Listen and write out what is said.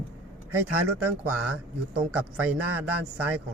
ให้ท้ายรถด้านขวาอยู่ตรงกับไฟหน้าด้านซ้ายของ